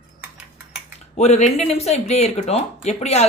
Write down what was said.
ஒரு 2 நிமிஷம் இப்படியே இருக்கட்டும். எப்படி